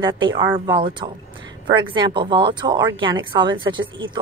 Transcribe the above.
That they are volatile. For example, volatile organic solvents such as ethyl